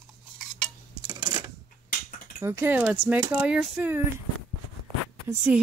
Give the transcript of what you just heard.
Okay, let's make all your food. Let's see.